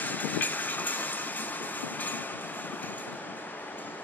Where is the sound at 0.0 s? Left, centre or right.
Left.